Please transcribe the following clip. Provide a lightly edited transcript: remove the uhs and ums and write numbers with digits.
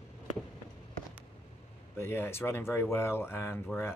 But yeah, it's running very well, and we're at